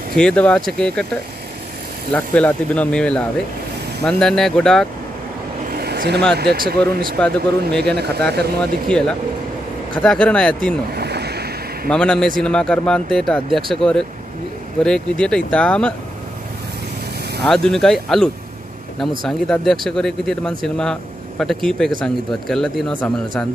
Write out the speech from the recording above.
ඛේදවාචකයකට ලක් වෙලා තිබෙනවා මේ වෙලාවේ. මන් දන්නේ නැහැ ගොඩාක් සිනමා අධ්‍යක්ෂකවරුන් නිෂ්පාදකවරුන් මේ ගැන කතා කරනවද කියලා. කතා කරන අයත් ඉන්නවා. මම නම් මේ සිනමා කර්මාන්තයට අධ්‍යක්ෂකවරයෙක් විදිහට ඉතාම ආධුනිකයි අලුත්. නමුත් සංගීත අධ්‍යක්ෂකවරයෙක් විදිහට මම සිනමා පට කීපයක සංගීතවත් කරලා තියෙනවා. සමනල.